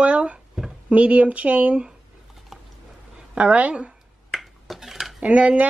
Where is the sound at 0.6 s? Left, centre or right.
Centre.